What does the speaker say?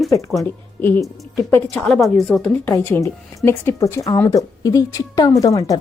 పెట్టుకోండి. ఈ టిప్ అయితే చాలా బాగా యూజ్ అవుతుంది, ట్రై చేయండి. నెక్స్ట్ టిప్ వచ్చి ఆముదం. ఇది చిట్టాముదం అంటారు.